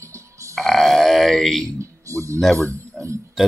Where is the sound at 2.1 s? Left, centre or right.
Right.